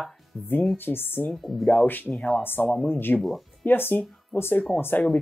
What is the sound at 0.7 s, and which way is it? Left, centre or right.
Speech, left.